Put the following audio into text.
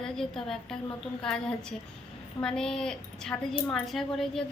যেতে হবে, একটা নতুন কাজ আছে, মানে ছাদে যে মালসা করে যে।